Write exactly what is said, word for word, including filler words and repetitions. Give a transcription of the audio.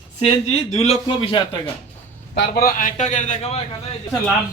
CNG, দুই লক্ষ বিশ হাজার টাকা। তারপরে আরেকটা গাড়ি দেখাবো এখানে, এই যে লাভ।